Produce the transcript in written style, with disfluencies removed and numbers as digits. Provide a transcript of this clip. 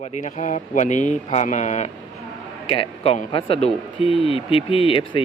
วัสดีนะครับ วันนี้พามา แกะกล่องพัสดุที่พี่ๆ FC